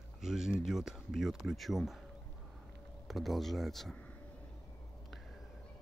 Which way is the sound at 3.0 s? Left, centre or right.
Centre.